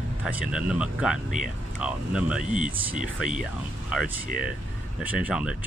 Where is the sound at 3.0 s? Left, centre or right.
Left.